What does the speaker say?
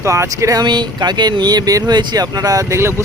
তো আজকের আমি কাকে নিয়ে বের হয়েছি আপনারা দেখলে।